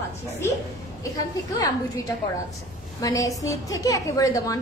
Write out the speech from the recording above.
পাচ্ছি। সি, এখান থেকেও এমব্রয়ডারিটা করা আছে, মানে স্লিভ থেকে একেবারে দামান।